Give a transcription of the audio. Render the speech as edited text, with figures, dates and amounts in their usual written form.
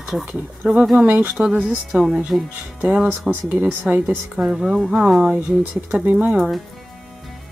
Aqui. Provavelmente todas estão, né, gente? Até elas conseguirem sair desse carvão. Ai, gente, esse aqui tá bem maior.